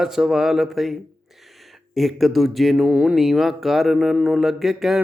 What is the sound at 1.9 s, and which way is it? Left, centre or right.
Mantra, centre.